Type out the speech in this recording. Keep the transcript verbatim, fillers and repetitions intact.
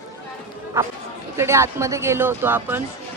आप- इकडे आतमध्ये गेलो होतो आपण.